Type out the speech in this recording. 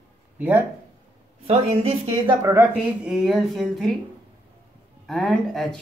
Clear? So in this case the product is AlCl3 and H.